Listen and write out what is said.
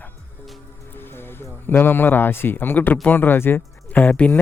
ഇതാണ് നമ്മളെ റാശി. നമുക്ക് ട്രിപ്പ് പോകണ്ട റാശി. പിന്നെ.